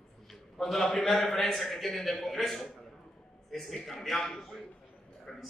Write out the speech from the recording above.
Cuando la primera referencia que tienen del Congreso es que cambiamos.